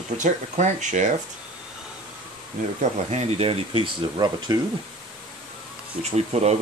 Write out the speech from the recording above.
To protect the crankshaft, we have a couple of handy dandy pieces of rubber tube, which we put over.